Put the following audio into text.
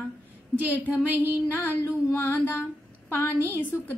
जेठ महीना लूआं दा, पानी सुकदा।